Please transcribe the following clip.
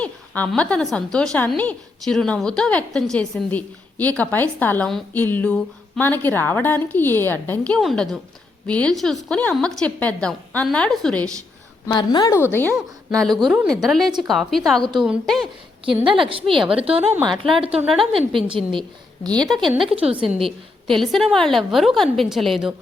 అమ్మ తన సంతోషాన్ని చిరునవ్వుతో వ్యక్తం చేసింది. ఇకపై స్థలం, ఇల్లు మనకి రావడానికి ఏ అడ్డంకి ఉండదు. వీలు చూసుకుని అమ్మకి చెప్పేద్దాం అన్నాడు సురేష్. మర్నాడు ఉదయం నలుగురు నిద్రలేచి కాఫీ తాగుతూ ఉంటే కింద లక్ష్మి ఎవరితోనో మాట్లాడుతుండడం వినిపించింది. గీత కిందకి చూసింది. తెలిసిన వాళ్ళెవ్వరూ కనిపించలేదు.